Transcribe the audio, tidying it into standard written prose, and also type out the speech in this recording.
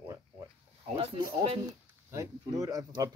Außen, außen. Nein, nur einfach.